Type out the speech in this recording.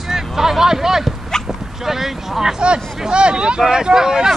Side, wide, wide. Challenge. Turn, turn.